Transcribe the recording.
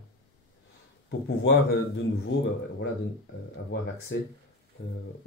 Pour pouvoir de nouveau, voilà, avoir accès.